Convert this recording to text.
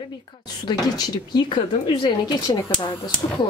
Birkaç suda geçirip yıkadım. Üzerine geçene kadar da su koydum.